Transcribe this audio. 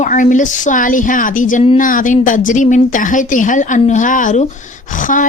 அமிலுஸ் ஸாலிஹாதி ஜன்னாதின் தஜ்ரி மின் தஹ்திஹல் அன்ஹாரு.